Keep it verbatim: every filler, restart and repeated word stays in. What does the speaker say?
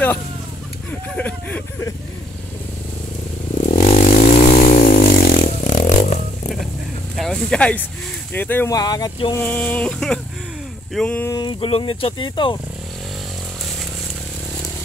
Ayun guys, ito yung maangat yung yung gulong ni Chotito.